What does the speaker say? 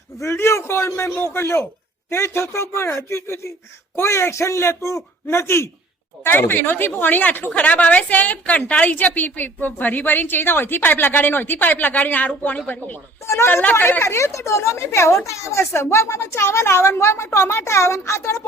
Video call મેં મોકલ્યો, તે છતાં પણ હજુ સુધી કોઈ એક્શન લેતું નથી. 3 મહિનોથી પાણી આટલું ખરાબ આવે છે, કંટાળી છે. પી પી ભરી ભરીને ચેતા હોયથી પાઇપ લગાડીને, હોયથી પાઇપ લગાડીને સારું પાણી ભરી કલાક ડોલો પાણી કલાક. ભરીએ તો ડોલો में ભેહોટા આવે છે, મોંમાં ચાવલ આવે ને મોંમાં ટમાટા આવે ને આ તો.